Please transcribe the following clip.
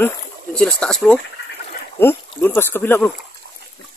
Doon sila sa taas bro. Oh, doon pa sa kabila bro.